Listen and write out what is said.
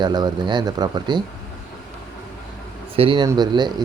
வருதுங்க இந்த ப்ராப்பர்ட்டி. சரி நண்பர்களே.